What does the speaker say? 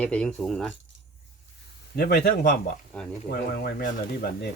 ไปยังสูงนะ เนี่ยไปเทิงพร้อมบ่ นี่ ห่วยห่วยห่วยแม่นแล้วที่บัดเลข